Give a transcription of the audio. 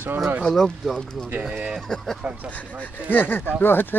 All right. I love dogs. Yeah. Fantastic, mate. Yeah, right.